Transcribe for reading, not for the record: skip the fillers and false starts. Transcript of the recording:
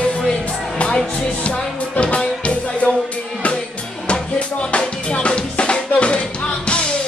Rings. I just shine with the mind 'cause I don't need ring. I cannot any competition in the ring.